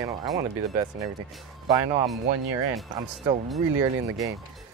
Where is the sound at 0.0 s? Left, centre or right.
Centre.